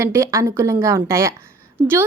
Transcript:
అంటే అనుకూలంగా ఉంటాయా?